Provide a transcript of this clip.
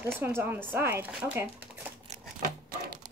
This one's on the side. Okay.